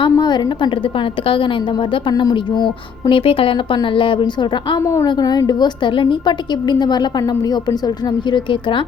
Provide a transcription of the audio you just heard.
ஆமாம், வேறு என்ன பண்ணுறது, பணத்துக்காக நான் இந்த மாதிரி தான் பண்ண முடியும், உன்னை போய் கல்யாணம் பண்ணல அப்படின்னு சொல்கிறான். ஆமாம், உனக்கு நான் டிவோர்ஸ் தரல, நீ பாட்டுக்கு எப்படி இந்த மாதிரிலாம் பண்ண முடியும் அப்படின்னு சொல்லிட்டு நம்ம ஹீரோ கேட்குறான்.